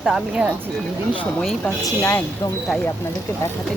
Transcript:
তা আমি আজ দুদিন সময়ই পাচ্ছি না একদম, তাই আপনাদেরকে দেখাতে।